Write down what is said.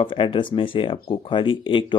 Address में से आपको खाली एक।